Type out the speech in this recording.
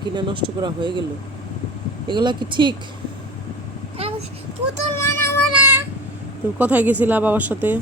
কিনা নষ্ট করা হয়ে গেল, এগুলা কি ঠিক? পুতুল বানাবো না। তুমি কোথায় গেছিলা বাবার সাথে?